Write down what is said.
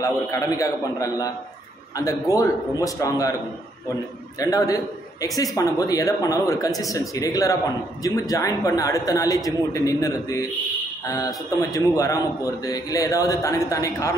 ஒரு கடமைக்காக பண்ணுறாங்களா, அந்த கோல் ரொம்ப ஸ்ட்ராங்காக இருக்கணும் ஒன்று. ரெண்டாவது, எக்ஸசைஸ் பண்ணும்போது எதை பண்ணாலும் ஒரு கன்சிஸ்டன்சி ரெகுலராக பண்ணணும். ஜிம்மு ஜாயின் பண்ண அடுத்த நாளே ஜிம்மு விட்டு நின்னுறது, சுத்தமாக ஜிம்முக்கு வராமல் போகிறது, இல்லை ஏதாவது தனக்கு தானே காரணம்.